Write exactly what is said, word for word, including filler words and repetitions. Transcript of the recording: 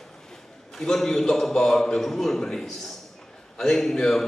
Even you talk about the rural Malays, I think uh,